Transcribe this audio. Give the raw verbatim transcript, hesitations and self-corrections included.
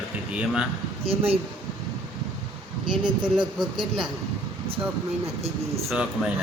હતી એમાં? એમાંય એને તો લગભગ કેટલા, છ મહિના થઈ ગયા. છ મહિના.